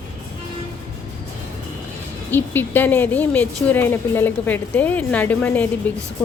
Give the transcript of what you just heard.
ఈ పిట్ అనేది మెచ్యూర్ అయిన పిల్లలకి పెడితే నడుము అనేది.